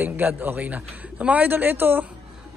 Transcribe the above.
Thank God, okay na. So mga idol, ito.